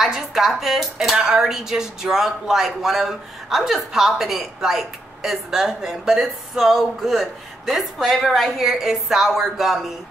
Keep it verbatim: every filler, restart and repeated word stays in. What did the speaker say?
I just got this and I already just drunk like one of them. I'm just popping it like it's nothing, but it's so good. This flavor right here is sour gummy.